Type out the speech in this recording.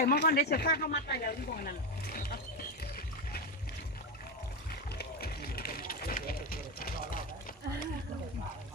มาก่อนเดี๋ยวเสือฟ้าเข้ามัดไปแล้วที่บอกนั่น